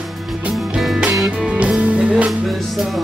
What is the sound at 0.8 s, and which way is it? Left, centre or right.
Music, centre.